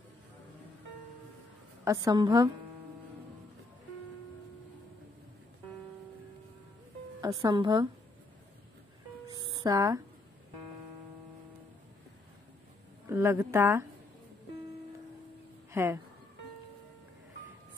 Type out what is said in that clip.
असंभव सा लगता है।